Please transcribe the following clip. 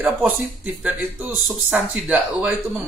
Kira positif dan itu substansi dakwah itu.